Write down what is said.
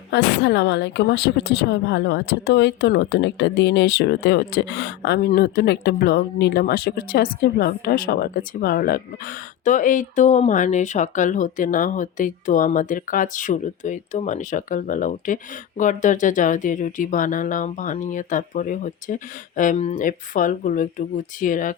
আসসালামু আলাইকুম। আশা করছি সবাই ভালো আছে। তো এই তো নতুন একটা দিনের শুরুতে হচ্ছে আমি নতুন একটা ব্লগ নিলাম। আশা করছি আজকের ব্লগটা সবার কাছে ভালো লাগলো। তো এই তো মানে সকাল হতে না হতেই তো আমাদের কাজ শুরু। তো এই তো মানে সকালবেলা উঠে ঘর দরজা ঝাড়ু দিয়ে রুটি বানালাম, বানিয়ে তারপরে হচ্ছে ফলগুলো একটু গুছিয়ে রাখ।